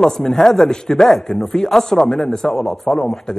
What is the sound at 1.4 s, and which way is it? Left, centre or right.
A man's voice, centre.